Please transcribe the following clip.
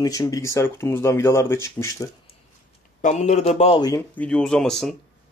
Bunun için bilgisayar kutumuzdan vidalar da çıkmıştı. Ben bunları da bağlayayım. Video uzamasın.